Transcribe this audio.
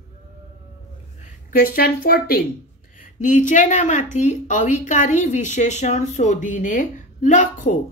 Question 14, નીચેનામાંથી અવિકારી વિશેષણ શોધીને લખો.